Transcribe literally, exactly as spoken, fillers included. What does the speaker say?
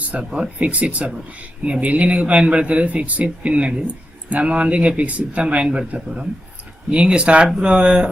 Support, fixed support. இங்கே பில்டிங்குக்கு பயன்படுத்துறது ஃபிக்ஸிட் பின்னது. நம்ம வந்து இங்கே ஃபிக்ஸிட் தான் பயன்படுத்த போகிறோம். நீங்கள் ஸ்டாட் ப்ரோ.